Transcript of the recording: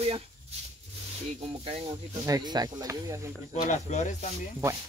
Y como caen hojitas ahí por la lluvia siempre. Por las flores también. Bueno.